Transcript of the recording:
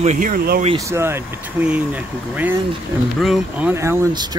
We're here in Lower East Side between Grand and Broome on Allen Street.